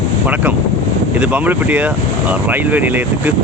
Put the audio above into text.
வணக்கம். இது பம்பலப்பிட்டிய ரயில்வே நிலையத்துக்கு